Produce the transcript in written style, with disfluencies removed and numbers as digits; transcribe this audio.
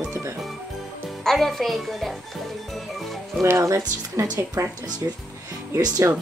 With the bow. I'm not very good at putting the hair tie in. Well, that's just going to take practice. You're still